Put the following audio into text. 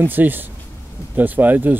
Sich das Weite.